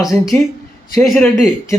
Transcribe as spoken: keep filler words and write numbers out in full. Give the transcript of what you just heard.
పరామర్శించి శేషిరెడ్డి.